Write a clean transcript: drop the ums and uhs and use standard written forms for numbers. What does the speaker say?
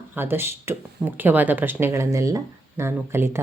ಆದಷ್ಟು ಮುಖ್ಯವಾದ ಪ್ರಶ್ನೆಗಳನ್ನೆಲ್ಲ ನಾನು ಕಲಿತಾ.